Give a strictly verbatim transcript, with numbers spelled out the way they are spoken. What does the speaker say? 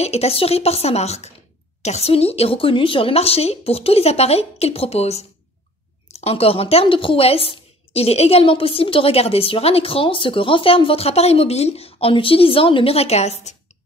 Est assurée par sa marque, car Sony est reconnu sur le marché pour tous les appareils qu'il propose. Encore en termes de prouesse, il est également possible de regarder sur un écran ce que renferme votre appareil mobile en utilisant le Miracast.